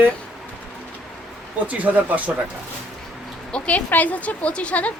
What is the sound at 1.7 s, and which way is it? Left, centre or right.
Speech, right.